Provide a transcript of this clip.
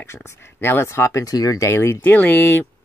Now let's hop into your daily dilly.